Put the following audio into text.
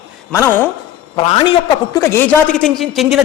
మనం ప్రాణి యొక్క పుట్టుక ఏ జాతికి చెందిన.